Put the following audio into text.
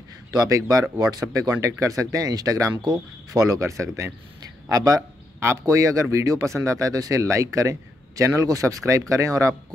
तो आप एक बार व्हाट्सएप पे कांटेक्ट कर सकते हैं, इंस्टाग्राम को फॉलो कर सकते हैं। अब आपको ये अगर वीडियो पसंद आता है तो इसे लाइक करें, चैनल को सब्सक्राइब करें और आपको।